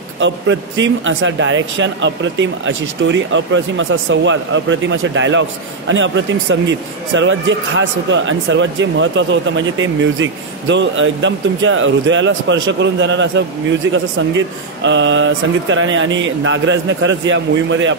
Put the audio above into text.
अप्रतिम असा डायरेक्शन, अप्रतिम अशी स्टोरी, अप्रतिम असा संवाद, अप्रतिम असे डायलॉग्स आणि अप्रतिम संगीत. सर्वात जे खास होतं आणि सर्वात जे महत्त्वाचं होतं म्हणजे ते म्युझिक, जो एकदम तुमच्या हृदयाला स्पर्श करून जाणारं असं म्युझिक, असं संगीत संगीतकाराने आणि नागराजने खरंच या मूवीमध्ये.